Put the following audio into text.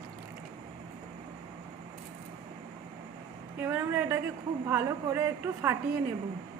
এবার আমরা এটাকে খুব ভালো করে একটু ফাটিয়ে নেব।